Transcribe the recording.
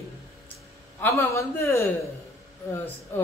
அவன் வந்து